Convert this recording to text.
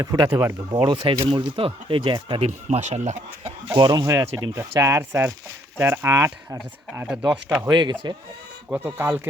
ফুটাতে পারবে, বড় সাইজের মুরগি তো। এই যে একটা ডিম, মাশাআল্লাহ গরম হয়ে আছে ডিমটা। 4 4 4 8 8 8 10টা হয়ে গেছে গতকালকে।